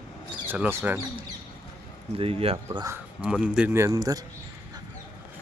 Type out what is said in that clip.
ચલો ફ્રેન્ડ, જઈએ આપણા મંદિરની અંદર.